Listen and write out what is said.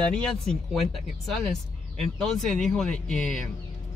Darían 50 quetzales. Entonces dijo de que